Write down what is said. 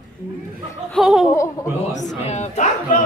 Oh. Well,